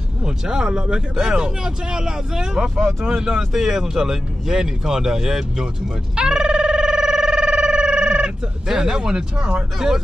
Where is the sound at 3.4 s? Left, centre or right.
Centre.